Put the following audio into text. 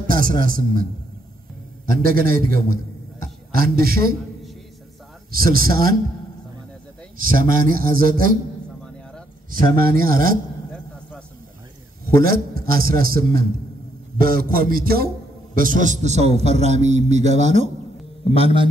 18 እንደገና ይድገሙት። 1061 89 84 218 በኮሚቴው በሶስት ሰው ፈራሚ የሚገባ ነው። ማን ማን?